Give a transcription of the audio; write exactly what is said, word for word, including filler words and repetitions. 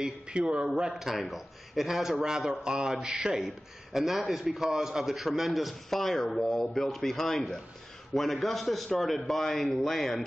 Pure rectangle. It has a rather odd shape, and that is because of the tremendous firewall built behind it. When Augustus started buying land